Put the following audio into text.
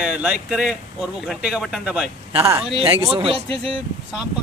Like करें और वो घंटे का बटन दबाए। हाँ, thank you so much. अच्छे से सांप।